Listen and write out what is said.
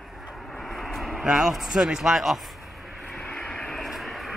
Right, I'll have to turn this light off.